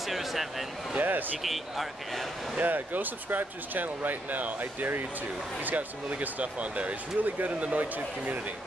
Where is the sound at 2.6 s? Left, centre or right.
Right.